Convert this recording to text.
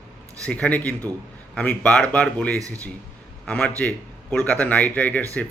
সেখানে কিন্তু আমি বারবার বলে এসেছি, আমার যে কলকাতা নাইট রাইডার্সের